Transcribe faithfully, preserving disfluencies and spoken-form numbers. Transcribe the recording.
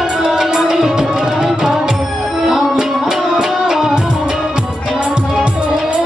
আমি।